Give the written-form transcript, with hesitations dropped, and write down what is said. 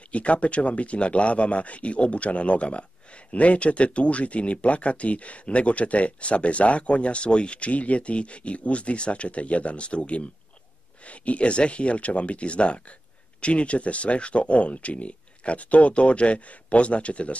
I kape će vam biti na glavama i obuća na nogama. Nećete tužiti ni plakati, nego ćete sa bezakonja svojih čiljeti i uzdisat ćete jedan s drugim. I Ezehijel će vam biti znak. Činit ćete sve što on čini. Kad to dođe, poznat ćete da